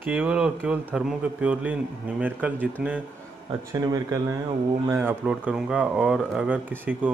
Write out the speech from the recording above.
केवल और केवल थर्मो के प्योरली न्यूमेरिकल, जितने अच्छे न्यूमेरिकल हैं वो मैं अपलोड करूंगा। और अगर किसी को